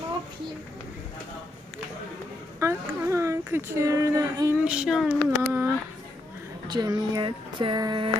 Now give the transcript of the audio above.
Ne yapayım? Aklını kaçırdı inşallah. Cemiyette.